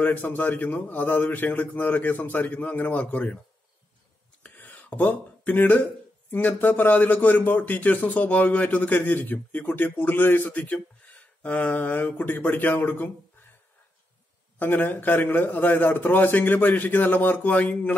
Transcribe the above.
സംസാരിക്കുന്നു, അതാത് വിഷയങ്ങൾ എടുക്കുന്നവരൊക്കെ സംസാരിക്കുന്നു, അങ്ങനെ മാർക്ക് കുറയണം. അപ്പോൾ പിന്നീട് ഇങ്ങനത്തെ പരാതികളൊക്കെ വരുമ്പോൾ ടീച്ചേഴ്സും സ്വാഭാവികമായിട്ടൊന്ന് കരുതിയിരിക്കും, ഈ കുട്ടിയെ കൂടുതലായി ശ്രദ്ധിക്കും, കുട്ടിക്ക് പഠിക്കാൻ കൊടുക്കും, അങ്ങനെ കാര്യങ്ങൾ. അതായത് അടുത്ത പ്രാവശ്യമെങ്കിലും പരീക്ഷയ്ക്ക് നല്ല മാർക്ക് വാങ്ങി.